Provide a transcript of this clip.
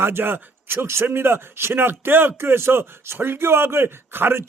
맞아 죽습니다. 신학대학교에서 설교학을 가르치.